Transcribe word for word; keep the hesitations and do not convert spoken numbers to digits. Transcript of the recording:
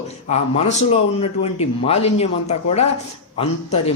ఆ మనసులో ఉన్నటువంటి మాలిన్యం అంతా కూడా అంతరి.